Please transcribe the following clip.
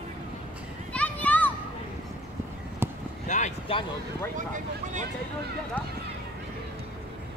Daniel! Nice, Daniel, great pass. Okay, you get that.